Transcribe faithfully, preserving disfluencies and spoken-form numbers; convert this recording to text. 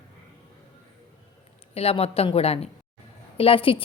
ఇలా మొత్తం కూడా ఇలా స్టిచ్.